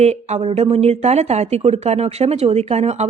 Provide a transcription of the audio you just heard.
അവളുടെ മുന്നിൽ തല താഴ്ത്തി കൊടുക്കാനോ ക്ഷമ ചോദിക്കാനോ.